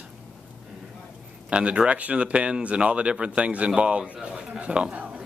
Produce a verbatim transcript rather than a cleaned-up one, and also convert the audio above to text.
And the direction of the pins and all the different things involved. So.